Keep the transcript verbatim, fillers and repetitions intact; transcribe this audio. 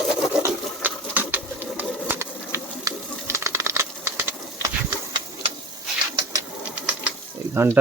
এখানটা।